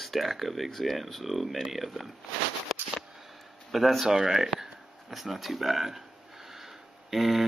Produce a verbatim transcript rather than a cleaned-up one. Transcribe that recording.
Stack of exams, oh, many of them. But that's all right. That's not too bad. And